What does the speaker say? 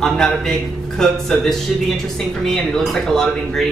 I'm not a big cook, so this should be interesting for me, and it looks like a lot of ingredients.